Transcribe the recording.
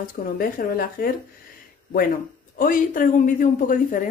تكونوا بخير وعلى خير. Bueno, hoy traigo un vídeo un poco diferente.